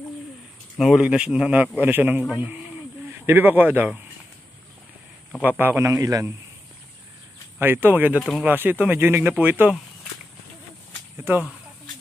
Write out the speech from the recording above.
Nahulog na siya, ano siya ng ano. Bibi, pakuha daw. Nakuha pa ako ng ilan. Ay, ito, maganda itong klase. Ito, medyo hinog na po ito. Ito.